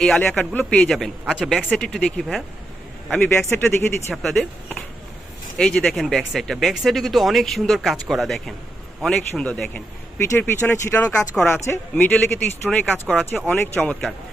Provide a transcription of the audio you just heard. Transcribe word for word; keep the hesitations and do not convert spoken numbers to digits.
এই আলিয়া কাটগুলো পেয়ে যাবেন। আচ্ছা, ব্যাক সাইড একটু দেখি ভাইয়া, আমি ব্যাক সাইডটা দেখিয়ে দিচ্ছি আপনাদের। এই যে দেখেন ব্যাক সাইডটা, ব্যাক সাইডে কিন্তু অনেক সুন্দর কাজ করা, দেখেন অনেক সুন্দর। দেখেন পিঠের পিছনে ছিটানো কাজ করা আছে, মিডলে কিন্তু স্টোনের কাজ করা আছে, অনেক চমৎকার।